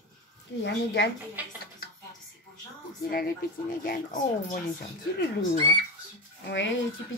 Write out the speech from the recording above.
Il y a Negan. Il a le petit Negan. Oh, mon est gentil, le loup. Oui, tu.